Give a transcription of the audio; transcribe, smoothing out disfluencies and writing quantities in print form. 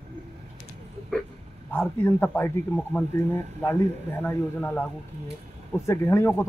Bharatiya Janata party के मुख्यमंत्री ने लाडली बहना योजना लागू की है, उससे गृहिणियों को।